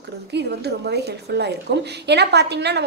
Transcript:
இது வந்து ரொம்பவே ஹெல்ப்ஃபுல்லாக இருக்கும். ஏன்னா பார்த்தீங்கன்னா நம்ம